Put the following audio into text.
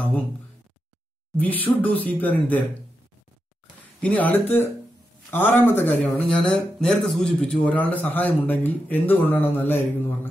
We should do CPR in there. ഇനി അടുത്ത് ആറാമത്തെ കാര്യമാണ്, ഞാൻ നേരത്തെ സൂചിപ്പിച്ചു ഒരാളുടെ സഹായമുണ്ടെങ്കിൽ എന്തുകൊണ്ടാണ് അത് നല്ലതായിരിക്കും എന്ന് പറഞ്ഞത്.